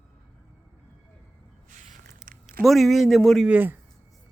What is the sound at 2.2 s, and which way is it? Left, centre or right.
Speech, centre.